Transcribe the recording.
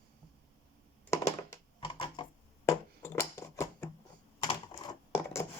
(no speech)